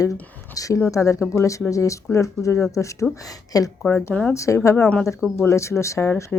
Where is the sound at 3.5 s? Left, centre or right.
Left.